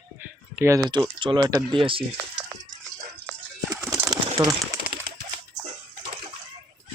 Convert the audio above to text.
ঠিক আছে, তো চলো একটা দিয়ে আসি, চলো।